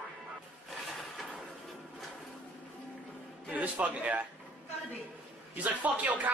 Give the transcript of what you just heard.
Look at this fucking guy. He's like, fuck you,